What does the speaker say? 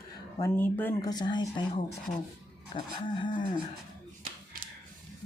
วันนี้เบิ้ลก็จะให้ไป66กับ55